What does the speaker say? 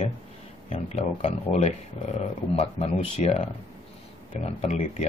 Ya, yang dilakukan oleh umat manusia dengan penelitian.